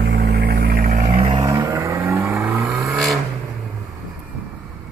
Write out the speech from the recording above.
(no speech)